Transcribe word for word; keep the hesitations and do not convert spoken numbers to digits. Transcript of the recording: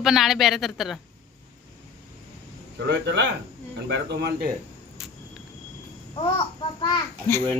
ನಾಳೆ ಬೇರೆ ತರ್ತಾರ. ಚಲೋ ಐತಲ್ಲ, ನಾನು ಬೇರೆ ತೊಗೊಂಬಂತೆ. ಓ ಪಾಪಾ. ಅದು.